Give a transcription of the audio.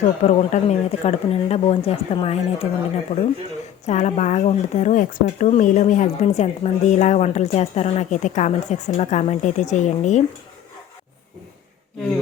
సూపర్గా ఉంటుంది. మేమైతే కడుపు నిండా భోంచేస్తాం. ఆయన అయితే వండినప్పుడు చాలా బాగా వండుతారు, ఎక్స్పర్ట్. మీలో మీ హస్బెండ్స్ ఎంతమంది ఇలా వంటలు చేస్తారో నాకైతే కామెంట్ సెక్షన్లో కామెంట్ అయితే చేయండి.